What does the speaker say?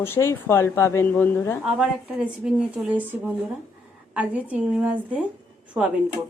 বসেই ফল পাবেন বন্ধুরা। আবার একটা রেসিপি নিয়ে চলে এসেছি বন্ধুরা। আজকে চিংড়ি মাছ দিয়ে সোয়াবিন করব।